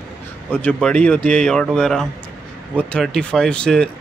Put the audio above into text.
और जो बड़ी होती है यॉट वगैरह वो 35 से।